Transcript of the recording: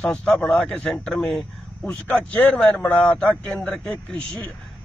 संस्था बना के सेंटर में उसका चेयरमैन बनाया था केंद्र के कृषि।